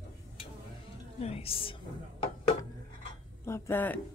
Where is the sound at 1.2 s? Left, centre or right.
Left.